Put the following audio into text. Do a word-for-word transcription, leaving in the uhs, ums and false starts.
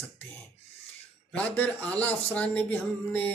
सकते हैं। रादर आला अफसरान ने भी हमने।